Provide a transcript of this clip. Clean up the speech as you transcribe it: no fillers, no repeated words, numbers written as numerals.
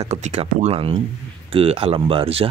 Ketika pulang ke alam barzah.